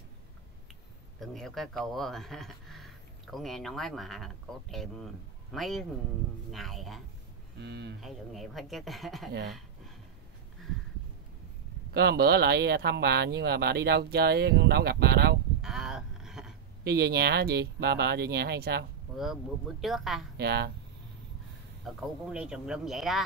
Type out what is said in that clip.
Tội nghiệp cái cô, cô nghe nói mà cô tìm mấy ngày hả? Ừ. Thấy tội nghiệp hết chứ. Dạ. Có hôm bữa lại thăm bà nhưng mà bà đi đâu chơi con đâu gặp bà đâu. Đi về nhà hả gì? Bà về nhà hay sao? Bữa trước à. Dạ. Cụ cũng đi tùm lum vậy đó.